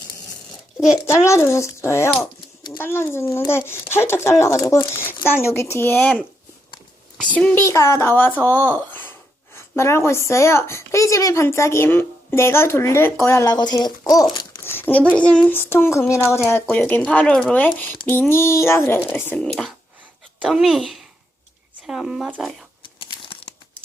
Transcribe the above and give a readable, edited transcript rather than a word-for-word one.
이게 잘라주셨어요. 잘라주셨는데 살짝 잘라가지고 일단 여기 뒤에 신비가 나와서 말하고 있어요. 프리즘의 반짝임 내가 돌릴 거야 라고 되어 있고, 여기 프리즘 스톤 금이라고 되어 있고, 여긴 파로로의 미니가 그려져 있습니다. 초점이 잘 안 맞아요.